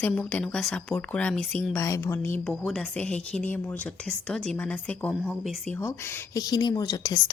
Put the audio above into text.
মোক তেনেকুৱা ছাপোৰ্ট কৰা মিচিং বাই ভনী বহুত আছে, সেইখিনিয়ে মোৰ যথেষ্ট। যিমান আছে, কম হওক বেছি হওক, সেইখিনিয়ে মোৰ যথেষ্ট।